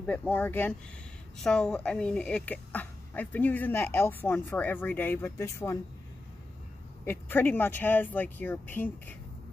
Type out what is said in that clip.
Bit more again. So, I mean, I've been using that e.l.f. one for every day, but this one, it pretty much has like your pink.